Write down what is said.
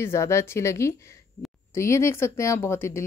ज़्यादा अच्छी लगी। तो ये देख सकते हैं आप, बहुत ही।